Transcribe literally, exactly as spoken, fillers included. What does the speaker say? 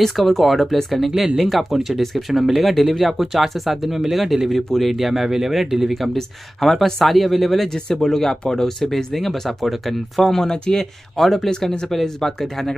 इस कवर को order place करने के लिए लिंक आपको नीचे डिस्क्रिप्शन में मिलेगा। डिलीवरी आपको चार से सात दिन में मिलेगा। डिलीवरी पूरे इंडिया में अवेलेबल है। डिलीवरी कंपनीज हमारे पास सारी अवेलेबल है, जिससे बोलोगे आपको ऑर्डर उससे भेज देंगे। बस आपको ऑर्डर कंफर्म होना चाहिए। ऑर्डर प्लेस करने से पहले इस बात का ध्यान रखना।